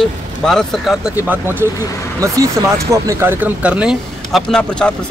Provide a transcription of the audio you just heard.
भारत सरकार तक ये बात पहुंचे कि मसीह समाज को अपने कार्यक्रम करने, अपना प्रचार।